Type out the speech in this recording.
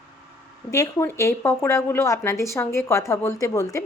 দেখুন, এই পকোড়াগুলো আপনাদের সঙ্গে কথা বলতে বলতে।